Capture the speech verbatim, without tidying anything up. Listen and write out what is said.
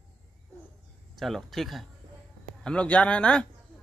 चलो ठीक है, हम लोग जा रहे हैं ना।